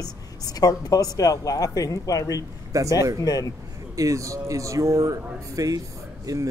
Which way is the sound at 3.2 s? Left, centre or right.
Left.